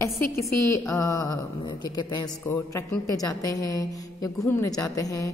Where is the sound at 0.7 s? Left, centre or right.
Centre.